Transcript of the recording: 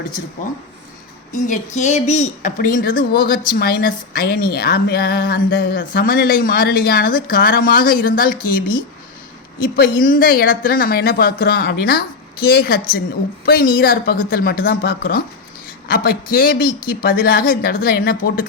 படிச்சிருப்போம். இங்கே கேபி அப்படின்றது OH மைனஸ் அயனி, அந்த சமநிலை மாறிலியானது காரமாக இருந்தால் கேபி. இப்போ இந்த இடத்துல நம்ம என்ன பார்க்குறோம் அப்படின்னா கேஹெச் உப்பை நீரார் பகுத்தல் மட்டும்தான் பார்க்குறோம். அப்போ கேபிக்கு பதிலாக இந்த இடத்துல என்ன போட்டுக்கிறோம்?